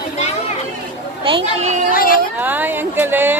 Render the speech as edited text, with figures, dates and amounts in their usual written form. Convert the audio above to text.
Thank you. Ay, ang galing.